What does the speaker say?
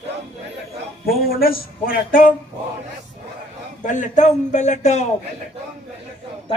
Bonus போராட்டம் வெல்லட்டும் வெல்லட்டும்.